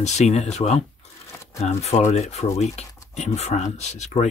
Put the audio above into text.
And seen it as well, followed it for a week in France. It's great.